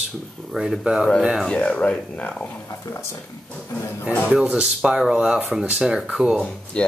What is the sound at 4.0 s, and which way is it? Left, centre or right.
Speech, left.